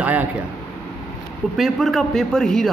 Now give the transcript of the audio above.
आया क्या? वो पेपर का पेपर ही रहा।